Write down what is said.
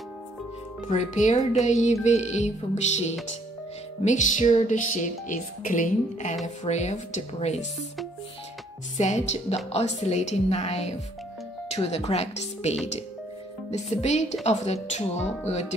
Prepare the EVA foam sheet. Make sure the sheet is clean and free of debris. Set the oscillating knife to the correct speed. The speed of the tool will